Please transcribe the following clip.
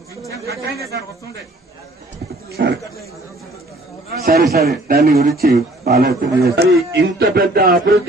సరే సరే సరే, దాని గురించి ఆలోచన చేస్తారు. ఇంత పెద్ద అభివృద్ధి.